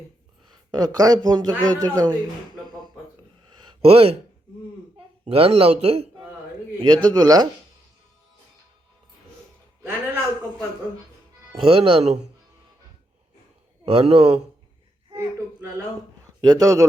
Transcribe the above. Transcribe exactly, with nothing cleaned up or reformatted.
अरे काय फोनचं कळतं का? युट्यूबला पप्पाचं. होय, गाणं लावतोय. हा, हे घे. येतं तुला? गाणं लाव पप्पाचं. होय ना अनु, अनु. युट्यूबला लाव. येतं का तुला?